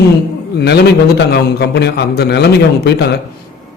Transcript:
நிலைமைக்கு வந்துட்டாங்க அவங்க கம்பெனி. அந்த நிலைமைக்கு அவங்க போயிட்டாங்க.